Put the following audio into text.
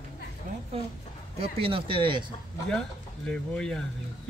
¿Qué opina usted de eso? Ya le voy a decir.